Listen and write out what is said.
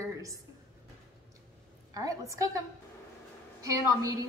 All right, let's cook them. Pan on medium.